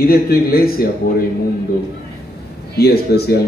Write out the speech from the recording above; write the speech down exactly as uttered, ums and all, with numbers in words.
Y de tu iglesia por el mundo, y especialmente.